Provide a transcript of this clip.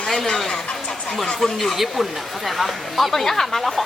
ได้เลย เหมือนคุณอยู่ญี่ปุ่นอ่ะ เข้าใจป่ะ อ๋อตอนนี้อาหารมาแล้วขอ